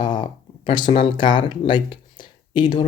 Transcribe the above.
personal car, like এই ধরনের।